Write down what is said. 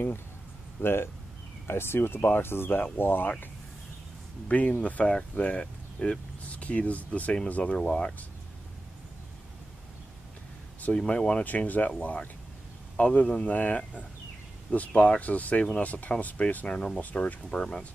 That I see with the box is that lock, being the fact that it's keyed is the same as other locks. So you might want to change that lock. Other than that, this box is saving us a ton of space in our normal storage compartments.